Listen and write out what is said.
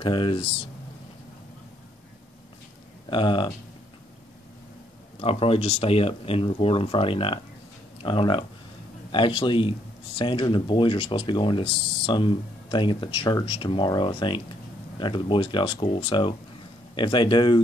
Because I'll probably just stay up and record on Friday night. I don't know. Actually, Sandra and the boys are supposed to be going to something at the church tomorrow, I think, after the boys get out of school. So if they do,